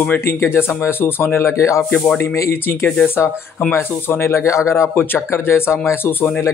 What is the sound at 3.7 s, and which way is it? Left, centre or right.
Speech, left.